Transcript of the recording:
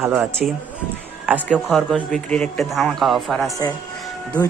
ভালো আছি। আজকেও খরগোশ বিক্রির একটা ধামাকা অফার আছে। দুই।